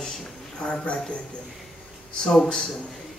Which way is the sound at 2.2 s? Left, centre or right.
Centre.